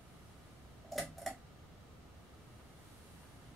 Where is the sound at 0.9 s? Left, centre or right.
Centre.